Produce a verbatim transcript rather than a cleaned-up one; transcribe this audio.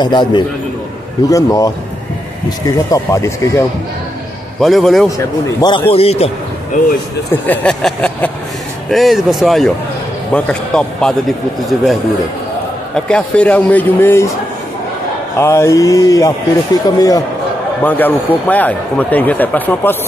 Verdade mesmo. Rio Grande do Norte. Rio Grande do Norte. Esse queijo é topado, esse queijo é... Valeu, valeu. Isso é bonito. Bora, Corinthians. É hoje, Deus quiser. Ei, pessoal aí, ó. Bancas topadas de frutas e verduras. É porque a feira é o meio de um mês. Aí a feira fica meio banguela um pouco, mas aí, como tem gente aí pra cima, posso.